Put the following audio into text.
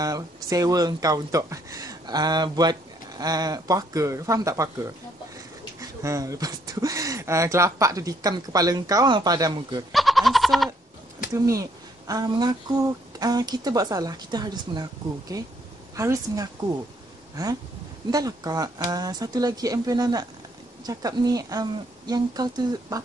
Sewa kau untuk buat puaka. Faham tak puaka? Ha, lepas tu kelapak tu tikam kepala kau, pada muka. So to me, mengaku, kita buat salah, kita harus mengaku, okay? Harus mengaku. Ha? Dah lah kau, satu lagi yang Fiona nak cakap ni, yang kau tu.